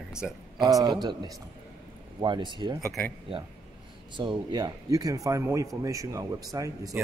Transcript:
Is that possible? Wireless here. Okay. Yeah. So yeah, you can find more information on our website. It's